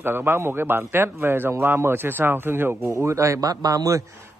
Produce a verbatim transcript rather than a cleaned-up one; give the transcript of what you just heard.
Cả các bác một cái bản test về dòng loa em xê Sound thương hiệu của u ét a Bass ba mươi.